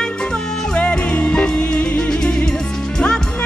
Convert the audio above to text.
For it is, but.